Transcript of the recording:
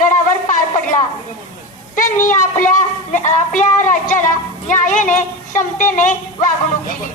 गडावर पार पडला. त्यांनी आपल्या आपल्या राज्याला न्यायाने, समतेने वागणूक दिली.